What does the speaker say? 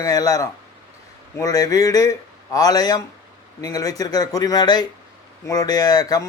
எல்லாரும் உங்களுடைய வீடு, ஆலயம், நீங்கள் வச்சிருக்கிற குறிமேடை, உங்களுடைய.